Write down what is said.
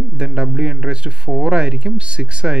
Then W n raise to 4 ആയിരിക്കും, 6 ആയിരിക്കും.